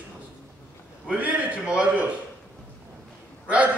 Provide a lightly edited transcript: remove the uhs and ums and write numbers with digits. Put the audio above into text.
Вы верите, молодежь? Ради